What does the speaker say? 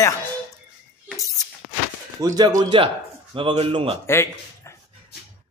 कूद जा, कूद जा, मैं पकड़ लूंगा। ए।